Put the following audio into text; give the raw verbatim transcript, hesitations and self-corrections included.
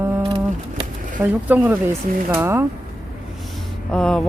어, 자, 육종으로 되어 있습니다. 어,